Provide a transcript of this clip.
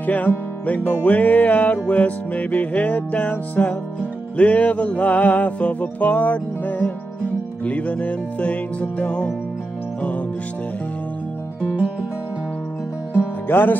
Count, make my way out west, maybe head down south, live a life of a parting man, believing in things I don't understand. I got a